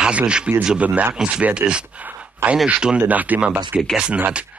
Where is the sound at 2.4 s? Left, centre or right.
Right.